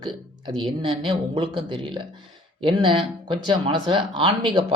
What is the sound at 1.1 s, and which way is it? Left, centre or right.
Speech, right.